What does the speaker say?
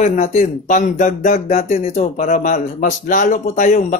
Natin, pangdagdag natin ito para mas lalo po tayong.